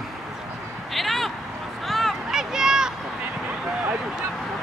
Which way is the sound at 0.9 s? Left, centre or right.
Centre.